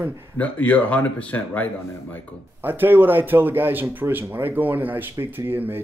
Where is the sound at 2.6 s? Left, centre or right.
Right.